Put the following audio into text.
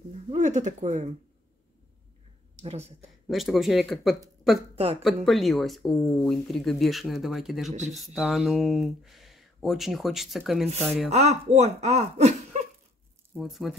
Ну, это такое... Розетта. Знаешь, такое ощущение, как подпалилось. О, интрига бешеная. Давайте даже привстану. Очень хочется комментариев. А, ой, а. Вот, смотри.